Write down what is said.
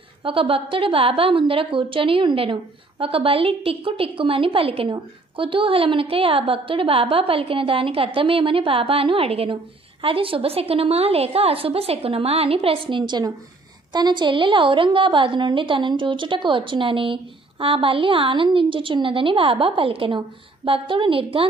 ఒక భక్తుడు బాబా ముందర కూర్చొని ఉండెను. ఒక బల్లి టిక్కు టిక్కుమని పలికెను. కుతూహలమునకై ఆ భక్తుడు బాబా పలికిన దానికి అర్థమేమని బాబాను అడిగెను. అది శుభశకునమా లేక అశుభ శకునమా అని ప్రశ్నించెను. తన చెల్లెలు ఔరంగాబాద్ నుండి తనను చూచుటకు వచ్చునని ఆ బల్లి ఆనందించుచున్నదని బాబా పలికెను. భక్తుడు.